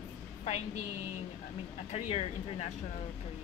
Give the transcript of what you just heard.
Finding, I mean, a career, international career.